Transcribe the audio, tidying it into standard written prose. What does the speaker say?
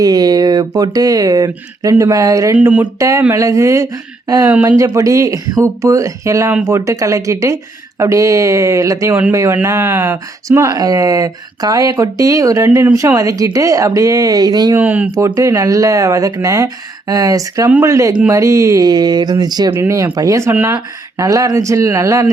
போட்டு ரெண்டு முட்டை, மிளகு, மஞ்சப்பொடி, உப்பு எல்லாம் போட்டு கலக்கிட்டு அப்படியே எல்லாத்தையும் ஒன் பை ஒன்னாக சும்மா காயை கொட்டி ஒரு 2 நிமிஷம் வதக்கிட்டு அப்படியே இதையும் போட்டு நல்லா வதக்கினேன். ஸ்க்ரம்பிள்டு எக் மாதிரி இருந்துச்சு அப்படின்னு என் பையன் சொன்னான். நல்லா இருந்துச்சு, நல்லா இருந்துச்சு.